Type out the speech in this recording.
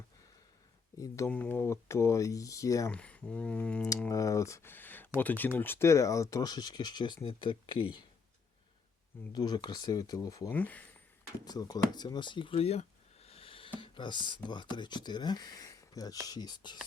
І до Moto є от, Moto G04, але трошечки щось не такий. Дуже красивий телефон. Ціла колекція у нас їх вже є. Раз, два, три, чотири, п'ять, шість,